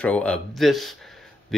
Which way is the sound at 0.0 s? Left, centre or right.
Centre.